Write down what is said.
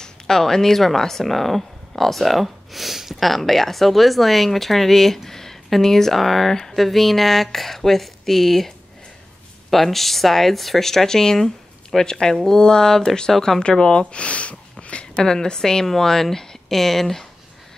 Oh, and these were Mossimo also. But yeah, so Liz Lange maternity, and these are the V-neck with the bunched sides for stretching, which I love. They're so comfortable. And then the same one in